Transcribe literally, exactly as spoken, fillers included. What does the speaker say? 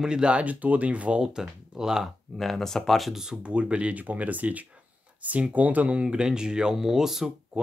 Comunidade toda em volta lá, né, nessa parte do subúrbio ali de Palmeira City, se encontra num grande almoço.